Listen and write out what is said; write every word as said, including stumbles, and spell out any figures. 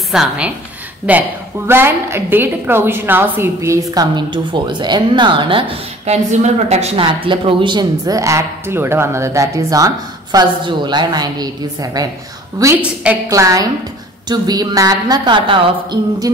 ആണ്. Then when did provision of C P Is come into force? എന്നാണ് consumer protection ആക്ടിലെ provisions ആക്ടിലൂടെ വന്നത്? That is on first July nineteen eighty seven, which acclaimed to be Magna Carta of Indian.